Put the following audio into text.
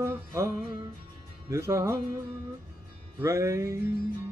There's a hard rain.